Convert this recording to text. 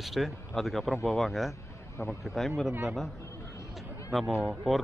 அதுக்கப்புறம் போவாங்க. நமக்கு டைம் இருந்தான்னா நம்ம போகிறது.